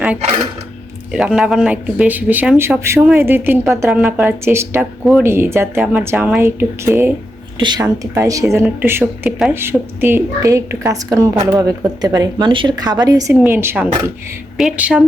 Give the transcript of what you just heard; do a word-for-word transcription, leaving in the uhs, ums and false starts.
আর কি রান্না বান্না একটু বেশি বেশি আমি সবসময় দুই তিন পাত রান্না করার চেষ্টা করি, যাতে আমার জামাই একটু খেয়ে একটু শান্তি পায়, সেজন্য একটু শক্তি পায়, শক্তি পেয়ে একটু কাজকর্ম ভালোভাবে করতে পারে। মানুষের খাবারই হচ্ছে মেন শান্তি, পেট শান্তি।